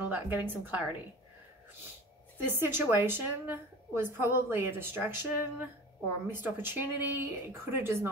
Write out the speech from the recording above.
All that, getting some clarity. This situation was probably a distraction or a missed opportunity. It could have just not.